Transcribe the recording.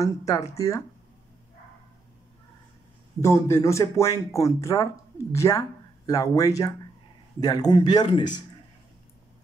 Antártida, donde no se puede encontrar ya la huella de algún viernes.